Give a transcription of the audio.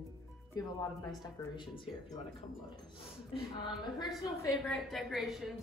We have a lot of nice decorations here if you want to come look. My personal favorite decorations.